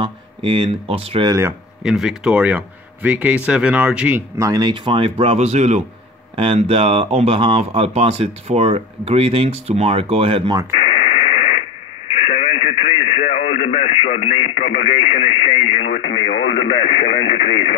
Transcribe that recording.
In Australia, in Victoria. VK7RG 9H5 Bravo Zulu. And on behalf, I'll pass it for greetings to Mark. Go ahead, Mark. 73 is all the best, Rodney. Propagation is changing with me. All the best, 73.